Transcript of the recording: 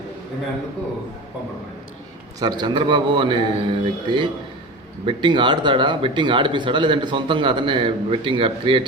రిమాండ్కు పంపడం. సార్, చంద్రబాబు అనే వ్యక్తి బెట్టింగ్ ఆడతాడా, బెట్టింగ్ ఆడిపిస్తాడా, లేదంటే సొంతంగా అతనే betting app create?